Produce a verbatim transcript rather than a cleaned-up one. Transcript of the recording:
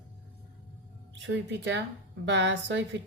সুই পিঠা বা ছয় পিঠা।